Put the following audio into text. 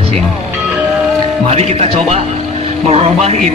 Mari kita coba merubah.